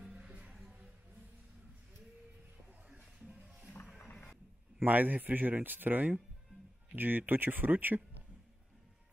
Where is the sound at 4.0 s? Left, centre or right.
Left.